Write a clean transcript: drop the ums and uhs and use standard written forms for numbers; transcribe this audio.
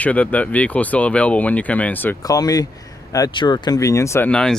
Sure that that vehicle is still available when you come in. So call me at your convenience at 9.